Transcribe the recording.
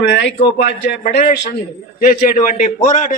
ఐక్యోపాధ్యాయ federation చేసేటువంటి పోరాట.